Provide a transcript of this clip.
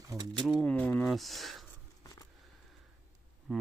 А в другому у нас.